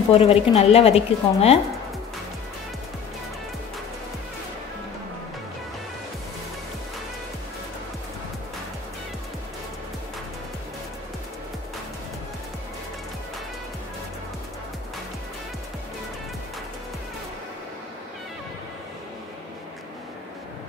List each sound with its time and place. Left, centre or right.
0.1 s speech: left